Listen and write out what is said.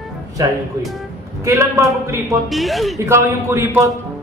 Siya yung kuripot. Kailan ba ako kuripot? Ikaw yung kuripot.